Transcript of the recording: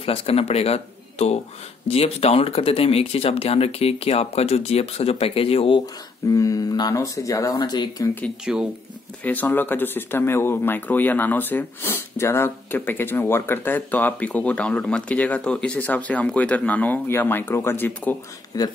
Flash करना पड़ेगा। तो जीएप्स डाउनलोड करते टाइम एक चीज़ आप ध्यान रखिए कि आपका जो जीएप्स का जो पैकेज है वो नानो से ज़्यादा होना चाहिए, क्योंकि जो फेस अनलॉक का जो सिस्टम है वो माइक्रो या नानो से ज़्यादा के पैकेज में वर्क करता है। तो आप पिको को डाउनलोड मत कीजिएगा। तो इस हिसाब से हमको इधर नानो या माइक्रो का जिप को इधर।